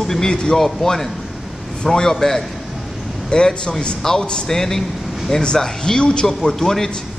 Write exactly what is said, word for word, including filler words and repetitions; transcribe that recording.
Submit your opponent from your back. Edson is outstanding and is a huge opportunity.